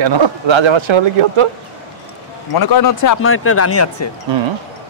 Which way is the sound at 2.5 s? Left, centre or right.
Left.